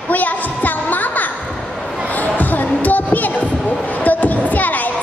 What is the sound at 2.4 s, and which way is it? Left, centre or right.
Music, left.